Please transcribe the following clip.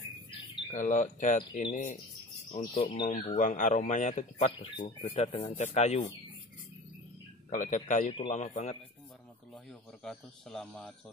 Kalau cat ini untuk membuang aromanya itu cepat bosku, beda dengan cat kayu. Kalau cat kayu itu lama banget. Assalamualaikum warahmatullahi wabarakatuh. Selamat sore.